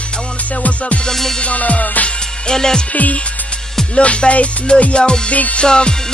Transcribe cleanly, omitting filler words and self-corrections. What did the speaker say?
I want to say what's up to them niggas on LSP, Lil Bass, Lil Yo, Big Tough.